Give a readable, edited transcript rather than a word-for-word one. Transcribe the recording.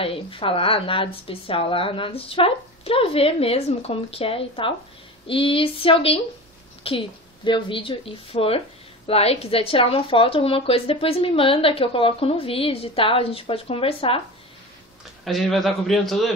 Falar nada especial lá, nada. A gente vai pra ver mesmo como que é e tal. E se alguém que vê o vídeo e for lá e quiser tirar uma foto, alguma coisa, depois me manda que eu coloco no vídeo e tal, a gente pode conversar. A gente vai estar cobrindo todo o